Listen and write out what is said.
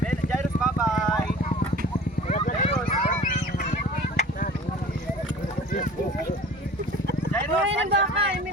Jairus, bye-bye. Jairus. Jairus, Uy, ng baka.